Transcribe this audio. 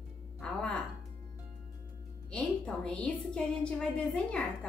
Ah lá. Então, é isso que a gente vai desenhar, tá?